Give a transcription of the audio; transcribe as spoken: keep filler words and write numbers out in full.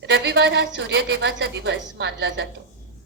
रविवार हा सूर्यदेवाचा दिवस मानला जातो.